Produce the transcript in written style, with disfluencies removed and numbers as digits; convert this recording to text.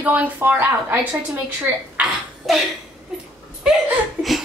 Going far out. I try to make sure.